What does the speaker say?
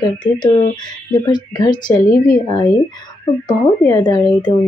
करती तो जब घर चली भी आई तो बहुत याद आ रही थी।